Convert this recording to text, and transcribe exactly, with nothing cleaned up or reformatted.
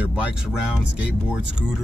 Their bikes around, skateboards, scooters.